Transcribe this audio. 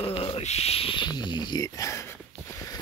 Shit.